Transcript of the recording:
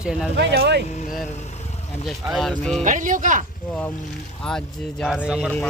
Channel singer MJ star में। गाड़ी लियो का? तो हम आज जा रहे हैं।